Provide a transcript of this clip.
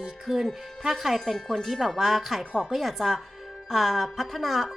ขึ้น ถ้าใครเป็นคนที่แบบว่าขายของก็อยากจะ พัฒนา